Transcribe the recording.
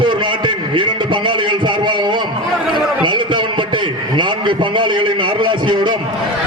நாட்டின் 2 பங்காளிகள் சார்பாகவும் நல்லுத்தேவன்பட்டி 4 பங்காளிகளின் அருளாசியோடும்.